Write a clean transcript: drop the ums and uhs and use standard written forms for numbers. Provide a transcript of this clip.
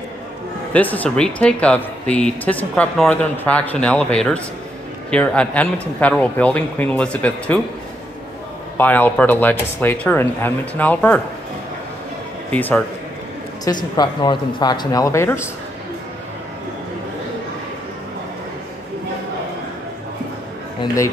This is a retake of the ThyssenKrupp Northern Traction Elevators here at Edmonton Federal Building, Queen Elizabeth II, by Alberta Legislature in Edmonton, Alberta. These are ThyssenKrupp Northern Traction Elevators. And they